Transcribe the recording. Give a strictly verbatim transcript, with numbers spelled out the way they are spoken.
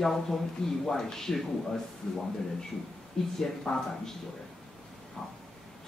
交通意外事故而死亡的人数一千八百一十九人。好。